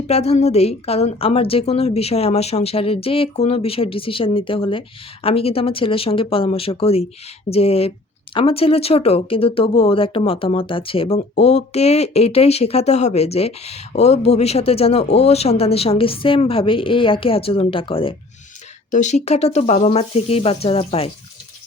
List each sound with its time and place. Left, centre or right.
0.1 s speech: left